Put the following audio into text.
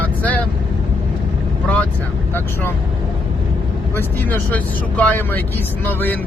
А це праця. Так що постійно щось шукаємо, якісь новинки.